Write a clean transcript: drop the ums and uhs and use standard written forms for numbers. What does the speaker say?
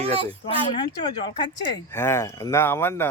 ঠিক আছে। তোমার মনে হচ্ছে ও জল খাচ্ছে? হ্যাঁ, না আমার না।